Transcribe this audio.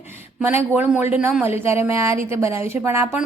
મને ગોળ મોલ્ડ ન મળ્યું ત્યારે મેં આ રીતે બનાવ્યું છે, પણ આ પણ.